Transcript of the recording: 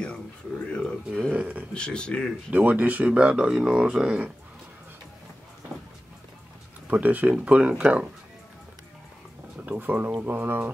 For real though. Yeah. This shit serious. That what this shit about though, you know what I'm saying? Put that shit, put it in the camera. Let them fuck know what's going on.